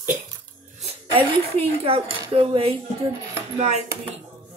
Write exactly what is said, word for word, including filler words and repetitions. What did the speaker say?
Everything out the way the my.